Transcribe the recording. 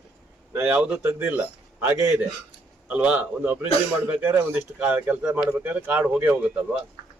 ನಾ ಯಾವುದು ತೆಗ್ದಿಲ್ಲ, ಹಾಗೇ ಇದೆ ಅಲ್ವಾ? ಒಂದು ಅಭಿವೃದ್ಧಿ ಮಾಡ್ಬೇಕಾದ್ರೆ, ಒಂದಿಷ್ಟು ಕೆಲಸ ಮಾಡ್ಬೇಕಾದ್ರೆ ಕಾಡು ಹೋಗೇ ಹೋಗುತ್ತಲ್ವಾ?